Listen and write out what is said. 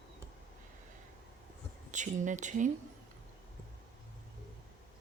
చిన్న చైన్.